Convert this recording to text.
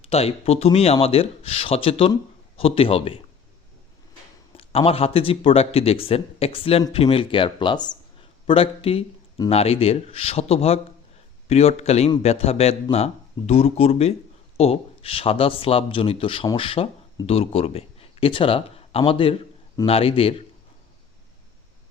তাই প্রথমেই আমাদের সচেতন হতে হবে। আমার হাতে যে প্রোডাক্টটি দেখছেন, excellent female care plus, প্রোডাক্টটি নারীদের শতভাগ পিরিয়ডকালীন ব্যথা বেদনা দূর করবে ও সাদা স্রাবজনিত সমস্যা দূর করবে। এছাড়া আমাদের নারীদের।